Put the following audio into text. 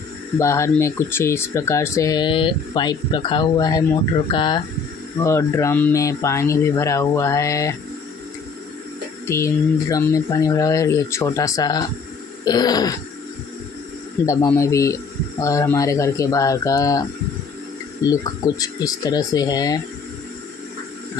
बाहर में कुछ इस प्रकार से है, पाइप रखा हुआ है मोटर का और ड्रम में पानी भी भरा हुआ है। 3 ड्रम में पानी भरा हुआ है और ये छोटा सा डब्बा में भी। और हमारे घर के बाहर का लुक कुछ इस तरह से है।